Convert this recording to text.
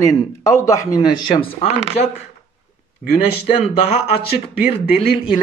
Avdah mine şems, ancak güneşten daha açık bir delil ile.